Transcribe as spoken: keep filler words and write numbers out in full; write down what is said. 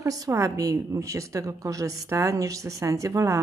Trochę słabiej mi się z tego korzysta niż z esencji. Wolałam.